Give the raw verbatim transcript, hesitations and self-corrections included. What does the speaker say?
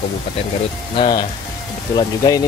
Kabupaten Garut. Nah, kebetulan juga ini.